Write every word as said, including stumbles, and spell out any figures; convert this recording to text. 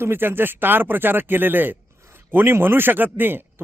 तुम्ही त्यांचे स्टार प्रचारक केलेले आहेत. कोणी म्हणू शकत नाही.